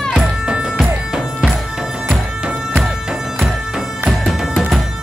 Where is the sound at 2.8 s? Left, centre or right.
Right.